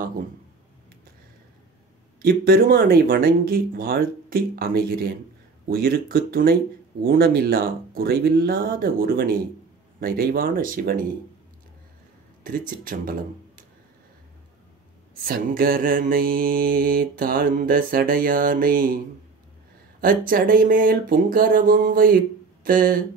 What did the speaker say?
ஆகும். இப்பெருமானை வணங்கி வாழ்த்தி அமைகிறேன். உயிருக்கு துணை ஊனமில்லா குறைவில்லாத ஒருவனே நிறைவான சிவனே. திருச்சிற்றம்பலம். சங்கரனை தாழ்ந்த சடையானை அச்சடை மேல் புங்கரவும் வைத்த.